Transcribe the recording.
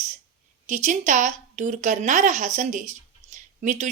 ती चिंता दूर करणारा हा संदेश. मी.